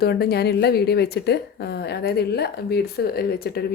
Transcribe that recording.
അതുകൊണ്ട് ഞാനുള്ള വീഡിയോ വെച്ചിട്ട്, അതായത് ഉള്ള ബീഡ്സ് വെച്ചിട്ടൊരു.